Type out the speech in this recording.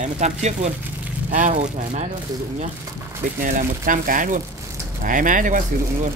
Đấy, 100 chiếc luôn. Tha hồ thoải mái cho sử dụng nhá. Bịch này là 100 cái luôn. Thoải mái cho các bác sử dụng luôn.